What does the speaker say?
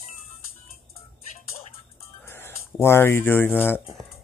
Why are you doing that?